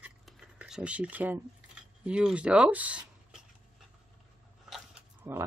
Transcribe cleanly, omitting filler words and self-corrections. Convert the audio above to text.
So she can use those. Voila.